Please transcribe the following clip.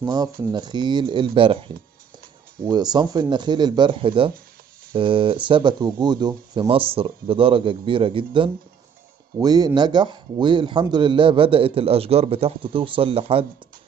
أصناف النخيل البرحي. وصنف النخيل البرحي ده ثبت وجوده في مصر بدرجة كبيرة جدا ونجح، والحمد لله بدأت الأشجار بتاعته توصل لحد.